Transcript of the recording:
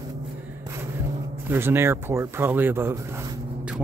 There's an airport probably about